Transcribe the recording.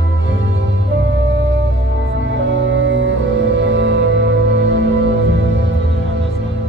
(no speech)